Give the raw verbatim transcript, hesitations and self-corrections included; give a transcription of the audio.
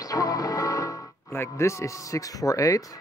Like this is six four eight.